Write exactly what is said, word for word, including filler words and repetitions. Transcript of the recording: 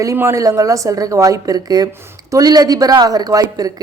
வெளிமாநிலங்கள்லாம் செல்றதுக்கு வாய்ப்பு இருக்குது. தொழிலதிபராக ஆகிறதுக்கு வாய்ப்பு இருக்குது.